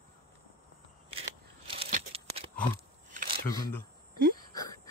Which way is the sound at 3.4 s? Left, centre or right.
Centre.